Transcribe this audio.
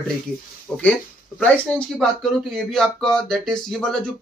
की। ओके, तो price range की बात करूं तो ये भी आपका that is ये वाला जो।